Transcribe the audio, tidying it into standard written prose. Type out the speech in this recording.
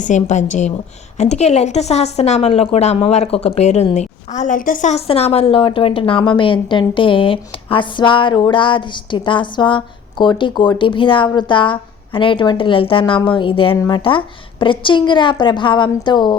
ఏం పనిచేయవు. అందుకే లలిత సహస్రనామంలో కూడా అమ్మవారికి ఒక పేరుంది. ఆ లలిత సహస్రనామంలో అటువంటి నామం ఏంటంటే అశ్వారూఢాధిష్ఠిత స్వ కోటి కోటిభిదావృత అనేటువంటి లలితానామం ఇదే అన్నమాట. ప్రత్యంగిర ప్రభావంతో.